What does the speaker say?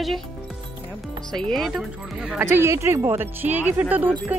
जी। बहुत सही है ये तो। अच्छा ये ट्रिक बहुत अच्छी है कि फिर तो दूध।